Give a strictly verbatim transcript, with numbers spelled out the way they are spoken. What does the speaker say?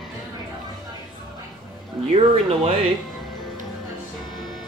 You're in the way.